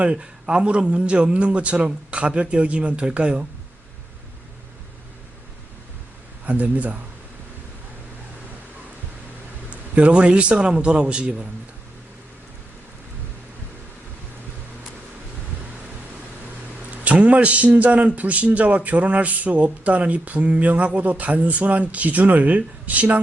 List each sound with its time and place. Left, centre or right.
0.0 s speech: right
6.4 s speech: right
9.6 s speech: right
17.0 s speech: right